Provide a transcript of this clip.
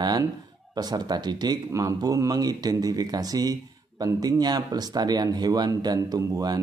Peserta didik mampu mengidentifikasi pentingnya pelestarian hewan dan tumbuhan.